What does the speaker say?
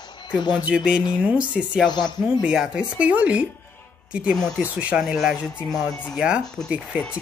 Ke Bondye beni nou, se sèvant nou Béatrice Prioli ki te monte sou chanèl la jodi madi a pou te fè ti.